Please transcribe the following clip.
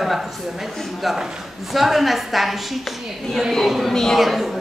Ovako će da metem. Dobro. Zorana Stanišić. Nije tu.